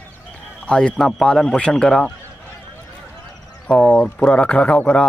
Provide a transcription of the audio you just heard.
आज इतना पालन पोषण करा और पूरा रख रखाव करा।